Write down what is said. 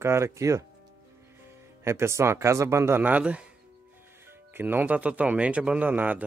Cara aqui, ó. É, pessoal, uma casa abandonada que não tá totalmente abandonada.